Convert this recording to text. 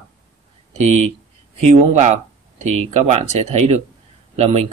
Thì khi uống vào thì các bạn sẽ thấy được là mình.